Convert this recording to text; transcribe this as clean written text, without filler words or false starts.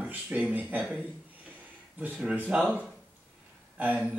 Extremely happy with the result, and